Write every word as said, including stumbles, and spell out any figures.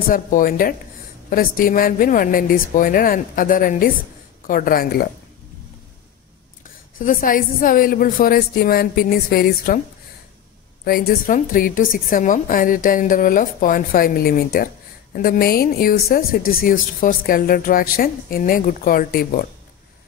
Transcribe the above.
Are pointed. For a Steinmann pin, one end is pointed and other end is quadrangular. So the sizes available for a Steinmann pin is varies from ranges from three to six millimeters and at an interval of zero point five millimeter. And the main uses, it is used for skeletal traction in a good quality bone.